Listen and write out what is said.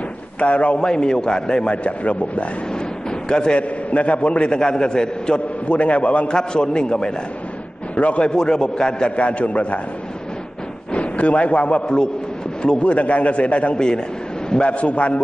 แต่เราไม่มีโอกาสได้มาจัดระบบได้ เกษตรนะครับผลผลิตทางการเกษตรจดพูดง่ายๆว่าบังคับโซนนิ่งก็ไม่ได้ เราเคยพูดระบบการจัดการชลประทาน คือหมายความว่าปลูกพืชทางการเกษตรได้ทั้งปีเนี่ยแบบสุพรรณ